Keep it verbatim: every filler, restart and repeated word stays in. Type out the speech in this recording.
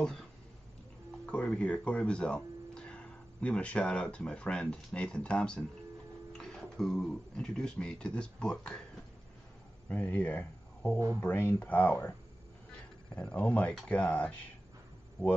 Corey here, Corey Bazell. I'm giving a shout out to my friend Nathan Thompson, who introduced me to this book right here, Whole Brain Power. And oh my gosh, what